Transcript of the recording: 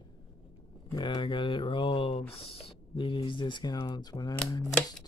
Yeah, I got it. Rolls. DD's discounts when I used.